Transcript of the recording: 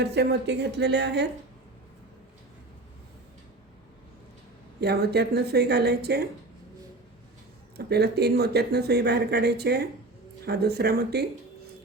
कलरचे मोती घेतलेले आहेत. या मोत्यातनं सुई घालायची. आपल्याला 3 मोत्यातनं सुई बाहेर काढायची आहे. हा दुसरा मोती.